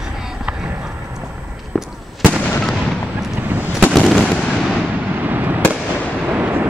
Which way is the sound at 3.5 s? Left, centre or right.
Right.